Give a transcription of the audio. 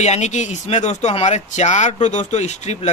यानी कि इसमें दोस्तों हमारे 4 तो दोस्तों स्ट्रिप।